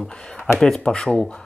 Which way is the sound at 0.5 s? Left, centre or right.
Centre.